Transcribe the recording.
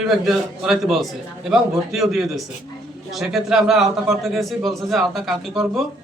বিভাগ করাইতে বলছে এবং ভর্তিও দিয়ে দিয়েছে। সেক্ষেত্রে আমরা আওতা করতে গেছি, বলছে যে আওতা কালকে করব।